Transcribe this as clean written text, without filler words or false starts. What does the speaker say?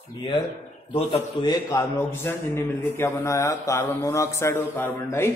Clear? दो तत्व है कार्बन ऑक्सीजन, जिनने मिलकर क्या बनाया? कार्बन मोनोऑक्साइड और कार्बन